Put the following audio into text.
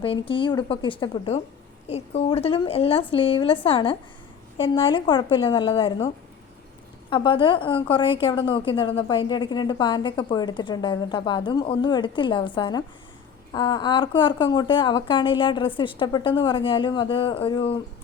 അപ്പോൾ എനിക്ക് ഈ ഉടുപ്പൊക്കെ ഇഷ്ടപ്പെട്ടു. ഈ കൂടുതലും എല്ലാം സ്ലീവ്ലെസ്സാണ്, എന്നാലും കുഴപ്പമില്ല, നല്ലതായിരുന്നു. അപ്പോൾ അത് കുറേയൊക്കെ അവിടെ നോക്കി നടന്നു. അപ്പോൾ അതിന്റെ ഇടയ്ക്ക് രണ്ട് പാൻറ്റൊക്കെ പോയി എടുത്തിട്ടുണ്ടായിരുന്നു കേട്ടോ. അപ്പോൾ അതും ഒന്നും എടുത്തില്ല അവസാനം. ആർക്കും ആർക്കും അങ്ങോട്ട് അവക്കാണെങ്കിൽ ആ ഡ്രസ്സ് ഇഷ്ടപ്പെട്ടെന്ന് പറഞ്ഞാലും അത് ഒരു